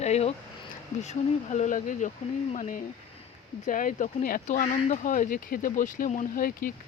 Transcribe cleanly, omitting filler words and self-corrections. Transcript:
যাই হোক, ভীষণই ভালো লাগে। যখনই মানে যাই তখনই এত আনন্দ হয় যে খেতে বসলে মনে হয় কি।